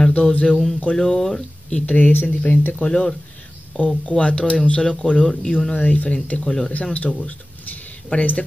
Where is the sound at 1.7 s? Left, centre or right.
Left.